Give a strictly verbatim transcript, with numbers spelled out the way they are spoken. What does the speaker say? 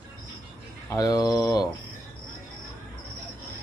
Hello.